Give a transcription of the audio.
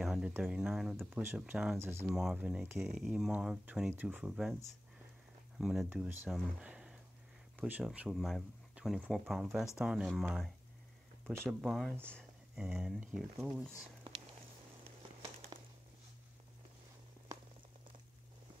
139 with the push-up challenge. This is Marvin, aka eMarv, 22 for vets. I'm gonna do some push-ups with my 24-pound vest on and my push-up bars, and here goes.